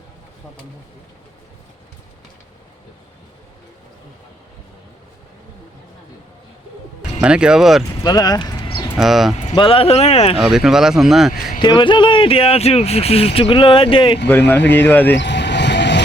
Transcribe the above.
মানে কি খবর? ভালা। হ্যাঁ। ভালা আছো না? ও, বেক্কুন ভালা আছন না? টিয়া পয়সা নাই, টিয়া শুক্রবার দে। গরিব মানুষ গিয়ে দিবা দে।